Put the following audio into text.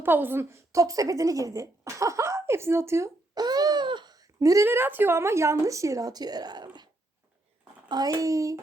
Havuzun top sepetine girdi. Hepsini atıyor. Aa, nerelere atıyor ama yanlış yere atıyor herhalde. Ay.